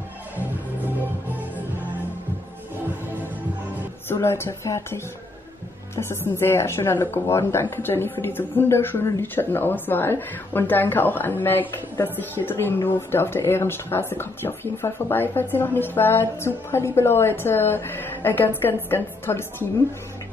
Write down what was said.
So Leute, fertig. Das ist ein sehr schöner Look geworden. Danke Jenny für diese wunderschöne Lidschattenauswahl. Und danke auch an Mac, dass ich hier drehen durfte auf der Ehrenstraße. Kommt hier auf jeden Fall vorbei, falls ihr noch nicht wart. Super liebe Leute. Ganz, ganz, ganz tolles Team.